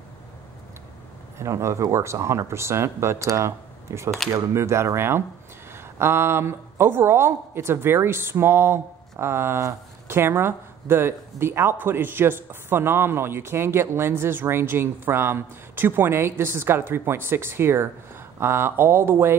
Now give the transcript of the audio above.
I don't know if it works 100%, but you're supposed to be able to move that around. Overall, it's a very small camera. The output is just phenomenal. You can get lenses ranging from 2.8, this has got a 3.6 here, all the way